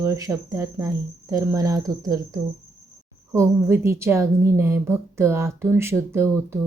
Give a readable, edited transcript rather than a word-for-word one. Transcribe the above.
शब्दात नाही, तर मनात उतरतो. होमविधीच्या अग्नीने भक्त आतून शुद्ध होतो.